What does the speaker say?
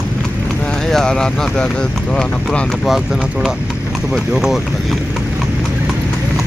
میں یار آہنا پیا کہ تھوڑا نا قرآن پاک تے نا تھوڑا توجہ ہور کریے۔